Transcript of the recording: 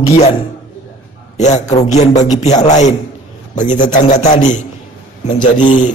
Kerugian, ya, kerugian bagi pihak lain, bagi tetangga tadi, menjadi.